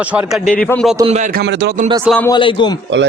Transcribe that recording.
সরকার dairy farm Ratan ভাইয়ের খামারে। তো রতন ভাই আসসালামু আলাইকুম।